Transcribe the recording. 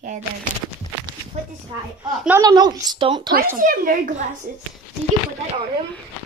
Yeah, there you go. Put this guy up. No, no, no. Just don't touch him. Why does he have nerd glasses? Did you put that on him?